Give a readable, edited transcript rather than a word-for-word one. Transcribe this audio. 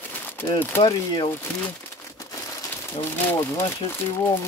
Тарелки. Вот, значит, его.